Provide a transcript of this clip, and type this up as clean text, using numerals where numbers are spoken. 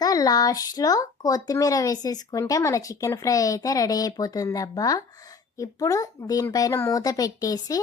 లాస్ట్లో కొత్తిమీర వేసేసుకుంటే మన చికెన్ ఫ్రై అయితే రెడీ అయిపోతుంది అబ్బా. ఇప్పుడు దీనిపైన మూత పెట్టేసి.